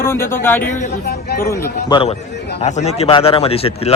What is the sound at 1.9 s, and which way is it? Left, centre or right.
Speech, centre.